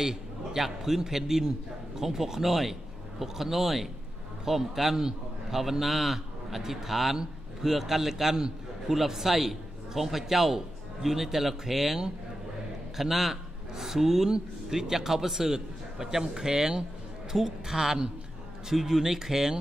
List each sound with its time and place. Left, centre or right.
0.0 s a man's voice: centre